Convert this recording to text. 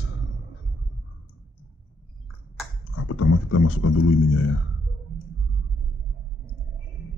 Nah, pertama kita masukkan dulu ininya ya.